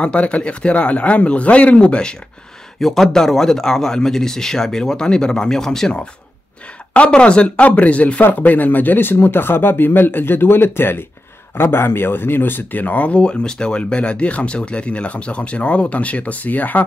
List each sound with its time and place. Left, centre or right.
0.0 s speech: left
2.8 s speech: centre
6.9 s speech: left